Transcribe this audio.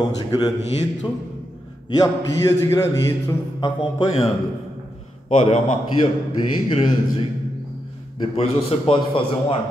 De granito e a pia de granito acompanhando. Olha, é uma pia bem grande, hein? Depois você pode fazer um armário.